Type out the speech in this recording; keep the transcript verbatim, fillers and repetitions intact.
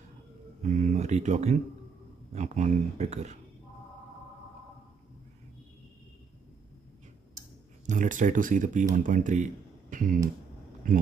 I'm reclocking upon trigger. Now let's try to see the P one point three.